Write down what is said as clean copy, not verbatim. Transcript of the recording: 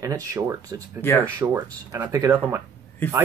And it's shorts. It's a pair of shorts. And I pick it up, I'm like, I